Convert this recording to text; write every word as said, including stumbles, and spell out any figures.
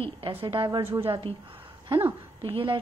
ऐसे डाइवर्ज हो जाती है ना। तो ये लाइट।